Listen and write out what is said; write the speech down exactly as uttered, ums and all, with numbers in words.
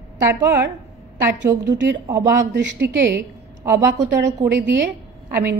তারপর তার চোখ দুটির অবাক দৃষ্টিকে অবাকতর করে দিয়ে আমি।